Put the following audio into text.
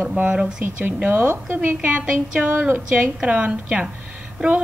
របររកស៊ីជួញដូរគឺមានការទិញចូលលក់ចេញក្រនចារស់។